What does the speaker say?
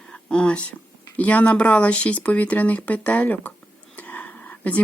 Ось. Я набрала 6 повітряних петельок.